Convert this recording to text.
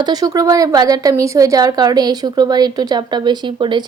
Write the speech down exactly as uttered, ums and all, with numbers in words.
গত শুক্রবারে বাজারটা মিস হয়ে যাওয়ার কারণে এই শুক্রবার একটু চাপটা বেশি পড়েছে।